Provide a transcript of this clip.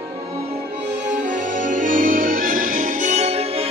(no speech)